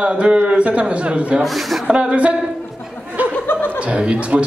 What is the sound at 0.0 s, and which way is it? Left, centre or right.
Speech, right.